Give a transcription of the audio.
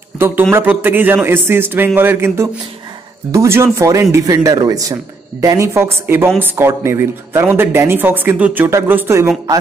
তো তোমরা প্রত্যেকেই জানো এসসি ইস্ট বেঙ্গলের কিন্তু দুজন ফরেন ডিফেন্ডার রয়েছেন, ড্যানি ফক্স এবং স্কট নেভিল। তার মধ্যে ড্যানি ফক্স কিন্তু চোটাগ্রস্ত এবং